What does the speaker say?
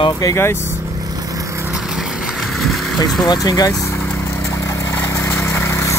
Okay guys. Thanks for watching, guys.